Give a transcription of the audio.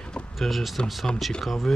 Też jestem sam ciekawy.